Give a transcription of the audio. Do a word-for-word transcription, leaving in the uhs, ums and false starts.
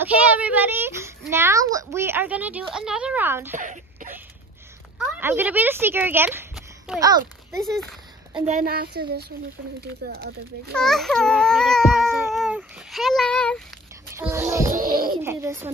Okay, everybody, now we are gonna do another round. I'm gonna be the seeker again. Wait, oh, this is, and then after this one, we're gonna do the other video. Do you want me to pause it? Hello. Uh, no, it's okay. We can do this one.